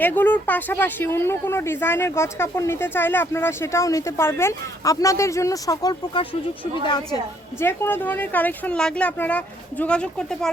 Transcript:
এগুলোর পাশাপাশি অন্য কোনো ডিজাইনের গজ কাপড় নিতে চাইলে আপনারা সেটাও নিতে পারবেন। আপনাদের জন্য সকল প্রকার সুযোগ সুবিধা আছে। যে কোনো ধরনের কালেকশন লাগলে আপনারা যোগাযোগ করতে পারবেন।